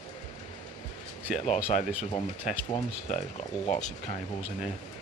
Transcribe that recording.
So yeah, like I say, this was one of the test ones, so it's got lots of cables in here.